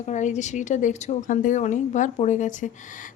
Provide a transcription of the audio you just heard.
আর এই যে সিঁড়িটা দেখছো, ওখান থেকে অনেকবার পড়ে গেছে।